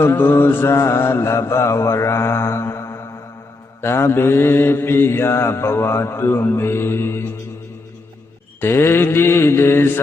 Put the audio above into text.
Pūjā lābhavaraṃ sabbe piyā bhavantu me. Diṭṭhi